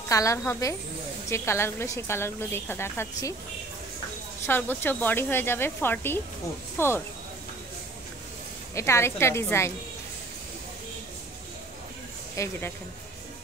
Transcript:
Colour হবে, যে কালারগুলো সেই কালারগুলো দেখাচ্ছি। সর্বোচ্চ বডি হয়ে যাবে 44। এটা আরেকটা ডিজাইন, এই যে দেখেন।